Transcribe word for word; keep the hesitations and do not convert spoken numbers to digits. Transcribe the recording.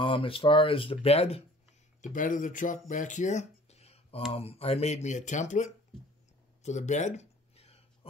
Um, as far as the bed, the bed of the truck back here, um, I made me a template for the bed.